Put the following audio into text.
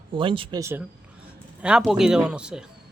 વંશ ફેશન, ત્યાં પોગી જવાનું છે.